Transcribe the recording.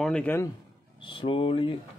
On again, slowly.